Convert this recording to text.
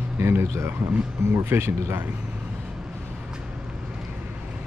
And is a more efficient design.